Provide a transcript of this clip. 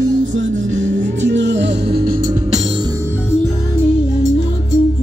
Fiarovana no entinao.